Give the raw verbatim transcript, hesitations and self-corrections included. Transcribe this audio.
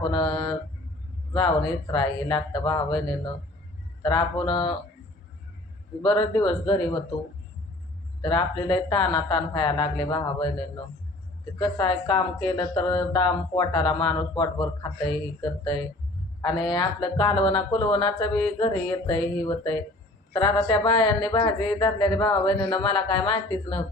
आपण जाऊन इचराई लागतं भावा बहिणीनं. तर आपण बरेच दिवस घरी होतो, तर आपले लय ताना ताण व्हायला लागले भावा बहिणींनो. ते कसं आहे, काम केलं तर दाम पोटाला, माणूस पोटभर खातंय, हे करतंय आणि आपलं कालवना कुलवनाचं बी घरी येतंय, हे होतंय. तर आता त्या बायांनी भाजी धरलेली भावा बहिणीनं मला काय माहितीच नव्हती.